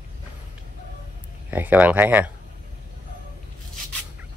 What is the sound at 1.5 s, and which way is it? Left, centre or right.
Speech, centre.